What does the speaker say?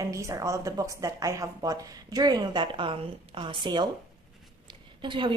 And these are all of the books that I have bought during that sale. Next, we have